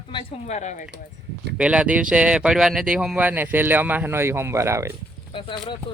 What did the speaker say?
સોમવાર આવે. પેલા દિવસે પડવા નદી સોમવાર ને છેલ્લે અમાસનો સોમવાર આવે. પાછા વ્રત.